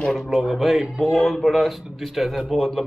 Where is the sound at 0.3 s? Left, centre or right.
Centre.